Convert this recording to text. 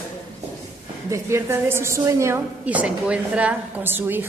Despierta de su sueño y se encuentra con su hijo.